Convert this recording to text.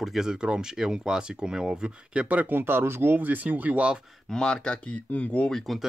Portuguesa de Cromos é um clássico, como é óbvio, que é para contar os golos, e assim o Rio Ave marca aqui um golo e contando.